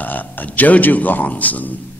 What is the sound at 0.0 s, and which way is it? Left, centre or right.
A man's voice, left.